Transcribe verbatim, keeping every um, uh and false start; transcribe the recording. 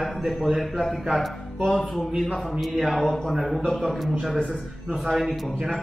De poder platicar con su misma familia o con algún doctor que muchas veces no sabe ni con quién.